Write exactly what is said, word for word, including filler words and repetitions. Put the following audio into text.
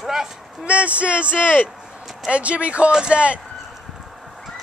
Misses it. And Jimmy calls that.